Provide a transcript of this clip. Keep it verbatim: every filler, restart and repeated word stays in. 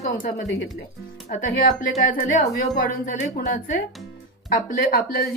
कंसामध्ये घेतले. आता हे आपले काय झाले? अवयव पाडून झाले. कुणाचे? आपले आपल्याला.